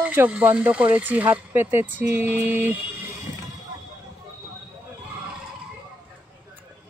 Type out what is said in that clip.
চোখ বন্ধ করেছি, হাত পেতেছি।